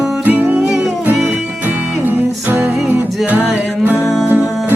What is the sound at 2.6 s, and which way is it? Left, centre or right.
Music, right.